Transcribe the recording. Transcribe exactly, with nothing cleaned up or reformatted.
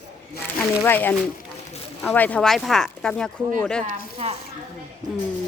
อันนี้ไว้อัน เอาไว้ถวายพระกับยาคูเด้อ อืม